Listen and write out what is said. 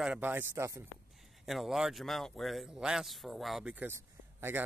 Try to buy stuff in a large amount where it lasts for a while because I got